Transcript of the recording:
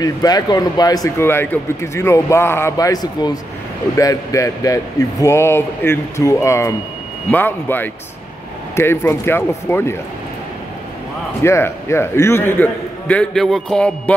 Be back on the bicycle, like, because you know Baja bicycles that evolved into mountain bikes came from California. Wow. Yeah. It used to be they were called.